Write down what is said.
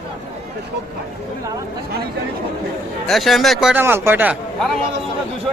হ্যাঁ শাহিম ভাই, কয়টা মাল, কয়টা?